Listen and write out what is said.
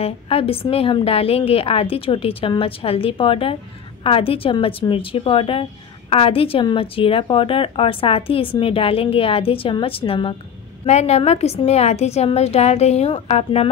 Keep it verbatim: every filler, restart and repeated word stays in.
अब इसमें हम डालेंगे आधी छोटी चम्मच हल्दी पाउडर, आधी चम्मच मिर्ची पाउडर, आधी चम्मच जीरा पाउडर और साथ ही इसमें डालेंगे आधी चम्मच नमक। मैं नमक इसमें आधी चम्मच डाल रही हूँ, आप नमक।